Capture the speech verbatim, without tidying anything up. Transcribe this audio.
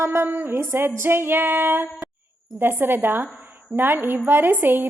விசர்ஜய. தசரதா, நான் இவ்வாறு செய்கிறேன்.